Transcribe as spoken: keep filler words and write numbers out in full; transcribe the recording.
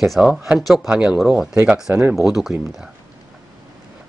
해서 한쪽 방향으로 대각선을 모두 그립니다.